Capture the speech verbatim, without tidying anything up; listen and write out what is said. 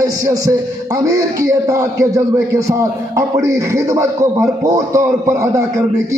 हैसियत से अमीर की इताअत के जज्बे के साथ अपनी खिदमत को भरपूर तौर पर अदा करने की।